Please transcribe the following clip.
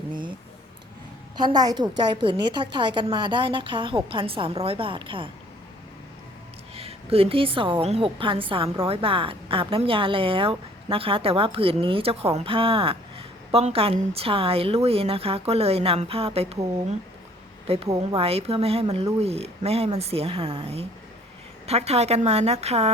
นี้ ท่านใดถูกใจผืนนี้ทักทายกันมาได้นะคะ 6,300 บาทค่ะ ผืนที่ 2 6,300 บาท อาบน้ำยาแล้วนะคะ แต่ว่าผืนนี้เจ้าของผ้าป้องกันชายลุ่ยนะคะ ก็เลยนำผ้าไปโพ้งไว้เพื่อไม่ให้มันลุ่ย ไม่ให้มันเสียหาย ทักทายกันมานะคะ